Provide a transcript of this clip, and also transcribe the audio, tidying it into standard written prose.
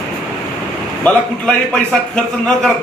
मला कुठलाही पैसा खर्च न करता.